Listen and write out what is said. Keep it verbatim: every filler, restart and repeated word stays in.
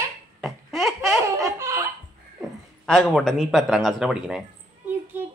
അതൊക്കെ പോട്ടെ, നീ ഇപ്പം എത്രാം ക്ലാസ്സിലാണ് പഠിക്കണേ? U K.